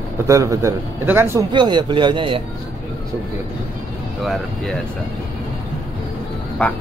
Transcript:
Betul, betul. Itu kan Sumpiuh ya beliaunya ya. Sumpiuh. Luar biasa. Pak.